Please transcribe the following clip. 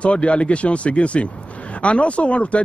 All the allegations against him. And also want to tell